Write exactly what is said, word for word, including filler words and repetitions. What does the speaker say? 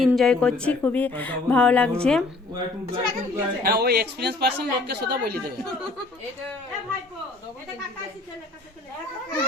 Enjoy করছি, খুবই ভালো লাগছে। হ্যাঁ, ওই এক্সপিরিয়েন্স পার্সন লোককে সোজা বলে দেবে।